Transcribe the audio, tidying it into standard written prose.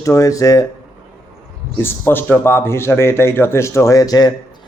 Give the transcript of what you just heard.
হয়েছে, স্পষ্ট পাপ হিসাবে এটাই যথেষ্ট হয়েছে।